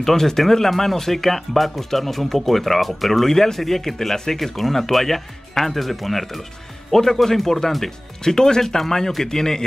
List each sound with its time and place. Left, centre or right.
0.0 s speech: centre
3.3 s speech: centre
8.2 s a man's voice: left